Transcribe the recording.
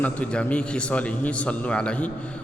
জামি খিসালিহি সাল্লু আলাইহি।